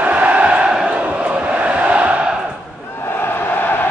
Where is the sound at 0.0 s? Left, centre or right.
Right.